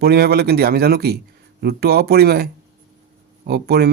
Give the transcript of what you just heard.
পৰিমেয় পালোঁ, কিন্তু আমি জানো কি ৰুটটো অপৰিমেয়। অপৰিমেয়।